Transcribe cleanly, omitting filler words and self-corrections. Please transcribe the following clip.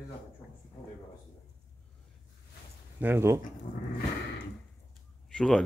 Zaten çok süt oluyor burasında. Nerede o? Şu galiba.